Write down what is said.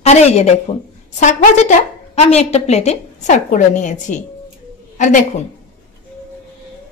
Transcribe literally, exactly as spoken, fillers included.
আর এই যে দেখুন, শাক ভাজাটা আমি একটা প্লেটে সার্ভ করে নিয়েছি। আর দেখুন।